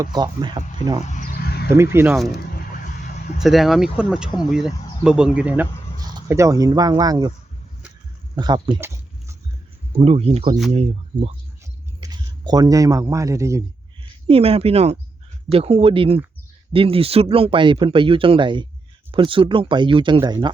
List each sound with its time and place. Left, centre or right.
0.0 s speech: centre
1.0 s a sound: left
1.7 s speech: centre
3.4 s speech: centre
8.4 s speech: centre
10.0 s speech: right